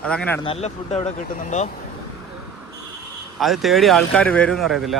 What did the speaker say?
അതങ്ങനെയാണ്, നല്ല ഫുഡ് എവിടെ കിട്ടുന്നുണ്ടോ അത് തേടി ആൾക്കാർ വരും എന്ന് പറയത്തില്ല.